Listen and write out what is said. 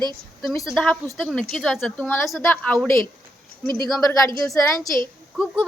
तुम्ही सुद्धा हा पुस्तक नक्कीच वाचा, तुम्हाला सुद्धा आवडेल. मी दिगंबर गाडगीळ सरांचे खूप खूप.